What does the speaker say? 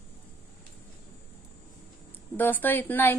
दोस्तों इतना ही।